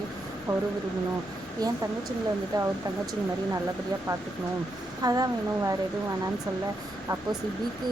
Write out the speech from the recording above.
அவரும் விரும்பணும். என் தங்கச்சிங்களை வந்துட்டு அவர் தங்கச்சிங்க மாதிரி நல்லபடியாக பார்த்துக்கணும், அதான் வேணும், வேறு எதுவும் வேணான்னு சொல்ல. அப்போது சிபிக்கு.